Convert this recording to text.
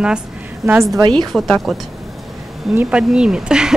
Нас двоих вот так вот не поднимет.